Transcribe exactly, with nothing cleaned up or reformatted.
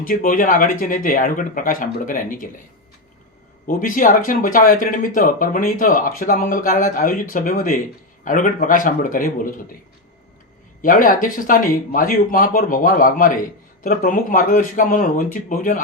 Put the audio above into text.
वंचित बहुजन आघाडीचे नेते ॲडव्होकेट प्रकाश आंबेडकर यांनी केलं आहे. ओबीसी आरक्षण बचाव यात्रेनिमित्त परभणी इथं अक्षता मंगल कार्यालयात आयोजित सभेमध्ये ॲडव्होकेट प्रकाश आंबेडकर हे बोलत होते. यावेळी अध्यक्षस्थानी माजी उपमहापौर भगवान वाघमारे, तर प्रमुख मार्गदर्शिका म्हणून वंचित बहुजन.